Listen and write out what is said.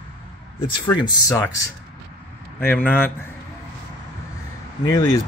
It friggin' sucks. I am not nearly as